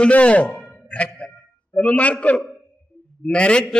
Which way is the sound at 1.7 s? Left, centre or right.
Left.